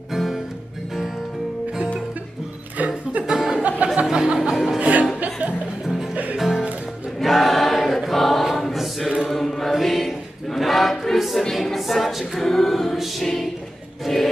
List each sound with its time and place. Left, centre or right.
0.1 s music: centre
3.3 s music: centre
4.7 s music: right
6.3 s music: centre
7.2 s choir: centre
14.0 s music: centre